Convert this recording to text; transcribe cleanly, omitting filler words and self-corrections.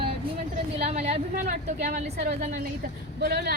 निमंत्रण दिलं. आम्हाला अभिमान वाटतो की आम्हाला सर्वजणांना इथं बोलवलं.